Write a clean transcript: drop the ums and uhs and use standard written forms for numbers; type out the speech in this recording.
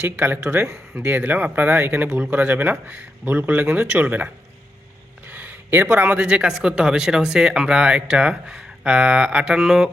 ঠিক কালেক্টরে দিয়ে দিলাম। আপনারা এখানে ভুল করা যাবে না, ভুল করলে কিন্তু চলবে না। এরপর আমাদের যে কাজ করতে হবে সেটা হচ্ছে আমরা একটা 58।